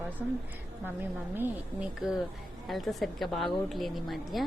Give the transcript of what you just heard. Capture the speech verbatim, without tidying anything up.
కోసం mummy mummy నీకు health సరిగ్గా బాగోట్లేదు ఈ మధ్య.